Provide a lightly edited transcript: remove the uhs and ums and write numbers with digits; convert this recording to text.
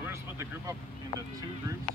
We're gonna split the group up into two groups.